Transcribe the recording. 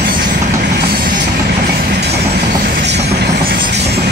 (no speech)